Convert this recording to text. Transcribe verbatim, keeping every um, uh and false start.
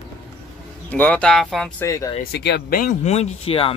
Igual eu tava falando pra vocês, galera. Esse aqui é bem ruim de tirar.